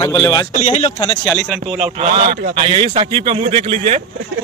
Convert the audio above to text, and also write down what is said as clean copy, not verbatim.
बल्लेबाज। यही लोग था ना 46 रन पे ऑल आउट हुआ था। यही साकिब का मुंह देख लीजिए।